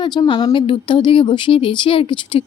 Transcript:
মামামের দুধটা ওদিকে বসিয়ে দিয়েছি, আর কিছু।